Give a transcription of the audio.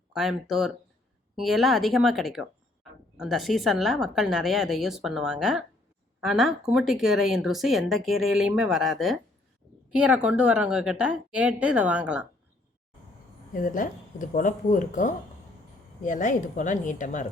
கோயம்புத்தூர் இங்கெல்லாம் அதிகமாக கிடைக்கும். அந்த சீசனில் மக்கள் நிறையா இதை யூஸ் பண்ணுவாங்க. ஆனால் குமுட்டி கீரையின் ருசி எந்த கீரையிலையுமே வராது. கீரை கொண்டு வரவங்க கிட்ட கேட்டு இதை வாங்கலாம். இதில் இது போல் பூ இருக்கும், இலை இது போல் நீட்டமாக இருக்கும்.